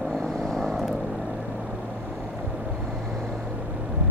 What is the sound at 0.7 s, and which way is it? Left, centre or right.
Vehicle, centre.